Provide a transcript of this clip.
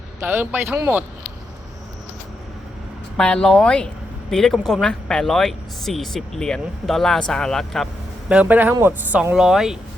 เติมไปทั้งหมด 800ตีได้กลมๆนะ 840 เหรียญดอลลาร์สหรัฐครับ เติมไปได้ทั้งหมด 200